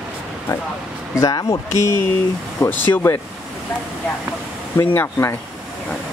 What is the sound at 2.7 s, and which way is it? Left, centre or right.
Speech, left.